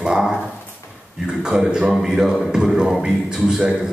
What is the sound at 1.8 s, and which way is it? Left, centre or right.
A man's voice, centre.